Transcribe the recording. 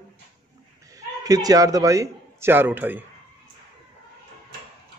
फिर 4 दबाई, 4 उठाई।